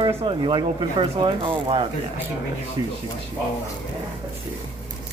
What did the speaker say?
First one. You like open first one? Oh wow. Shoot, shoot, shoot. Let's see.